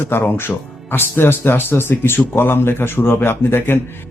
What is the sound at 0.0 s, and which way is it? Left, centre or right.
Speech, left.